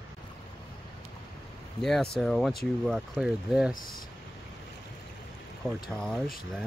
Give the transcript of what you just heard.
Yeah, so once you clear this portage,